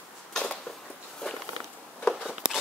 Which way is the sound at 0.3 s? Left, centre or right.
Centre.